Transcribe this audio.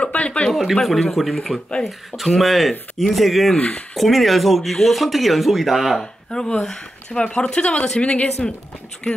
빨리 빨리. 리모컨, 리모컨, 리모컨. 빨리. 정말 인생은 고민의 연속이고 선택의 연속이다. 여러분, 제발 바로 틀자마자 재밌는 게 했으면 좋겠.